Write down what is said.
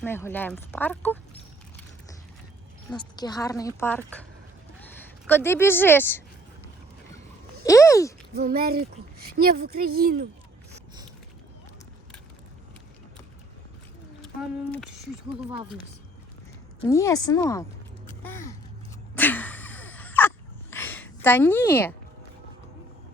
Ми гуляємо в парку. У нас такий гарний парк. Куди біжиш? Ей! В Америку. Ні, в Україну. Мама, йому чуть-чуть голова вниз. Ні, синок. Та ні.